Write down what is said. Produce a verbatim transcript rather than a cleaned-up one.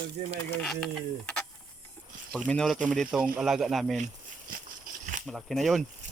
Pag minulot kami dito ang alaga namin, malaki na yon.